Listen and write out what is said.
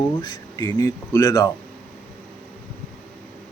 টেনে খুলে দাও।